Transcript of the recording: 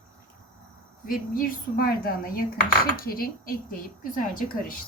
Ve 1 su bardağına yakın şekeri ekleyip güzelce karıştırıyorum.